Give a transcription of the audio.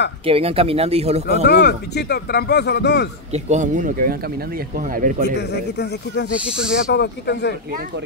Que vengan caminando y solo escojan uno. Los dos, bichito, tramposo, los dos. Que escojan uno, que vengan caminando y escojan al ver cuál es el verdadero. Quítense, quítense, quítense, quítense ya todos, quítense.